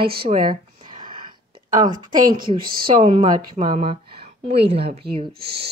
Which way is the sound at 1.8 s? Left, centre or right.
Centre.